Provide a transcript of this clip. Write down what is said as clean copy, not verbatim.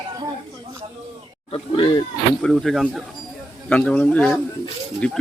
হঠাৎ করে ঘুম পেড়ে উঠে জানতে পারলাম যে দীপ্তি।